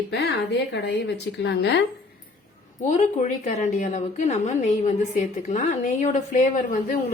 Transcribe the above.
இப்போ அதே கடாயை வச்சுக்கலாங்க. ஒரு குழி கரண்டி அளவுக்கு நம்ம நெய் வந்து சேர்த்துக்கலாம். நெய்யோட ஃப்ளேவர் வந்து உங்களுக்கு